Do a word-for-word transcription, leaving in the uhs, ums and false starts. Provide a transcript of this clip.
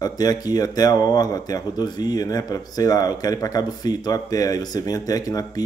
Até aqui, até a orla, até a rodovia, né? Pra, sei lá, eu quero ir para Cabo Frio, tô a pé. Aí você vem até aqui na pista.